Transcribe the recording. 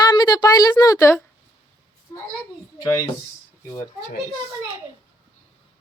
आम्ही तर पाहिलंच नव्हतं. Choice your choice.